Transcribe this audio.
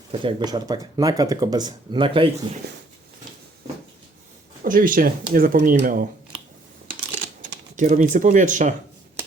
Tak jakby szarpak Naka, tylko bez naklejki. Oczywiście nie zapomnijmy o kierownicy powietrza.